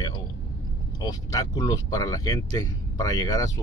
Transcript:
Obstáculos para la gente para llegar a su